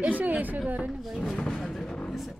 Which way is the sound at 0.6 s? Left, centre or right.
Right.